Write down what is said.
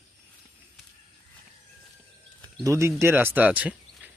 দুদিক দিয়ে রাস্তা আছে।